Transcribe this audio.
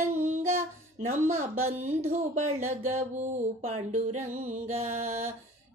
ನಮ್ಮ ಬಂಧು ಬಳಗವು ಪಾಂಡುರಂಗ.